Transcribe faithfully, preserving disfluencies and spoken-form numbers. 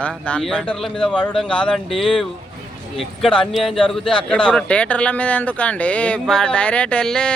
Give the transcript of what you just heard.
దానిపై? థియేటర్ల మీద పడడం కాదండి, ఎక్కడ అన్యాయం జరిగితే అక్కడ. ఇప్పుడు థియేటర్ల మీద ఎందుకండి? డైరెక్ట్ వెళ్ళి.